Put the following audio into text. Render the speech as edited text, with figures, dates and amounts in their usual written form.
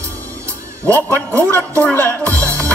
Open കൂടത്തുള്ള.